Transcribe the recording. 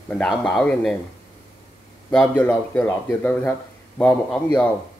Mình đảm bảo với anh em, bơm vô lột cho lột vô tới hết, bơm một ống vô.